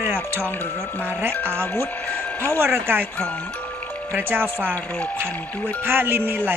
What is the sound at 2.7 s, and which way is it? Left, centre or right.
Speech, right.